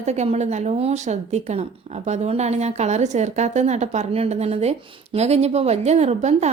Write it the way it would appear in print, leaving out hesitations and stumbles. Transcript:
അതൊക്കെ നമ്മൾ നല്ലോണം ശ്രദ്ധിക്കണം. അപ്പോൾ അതുകൊണ്ടാണ് ഞാൻ കളറ് ചേർക്കാത്തതെന്നാട്ടോ പറഞ്ഞുകൊണ്ടിരുന്നത്. നിങ്ങൾക്ക് ഇനിയിപ്പോൾ വലിയ നിർബന്ധം.